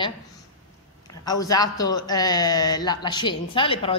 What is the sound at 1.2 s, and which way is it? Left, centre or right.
A woman's voice, centre.